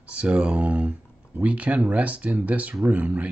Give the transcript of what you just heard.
So we can rest in this room right